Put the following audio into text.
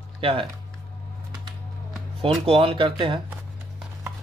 क्या है, फ़ोन को ऑन करते हैं।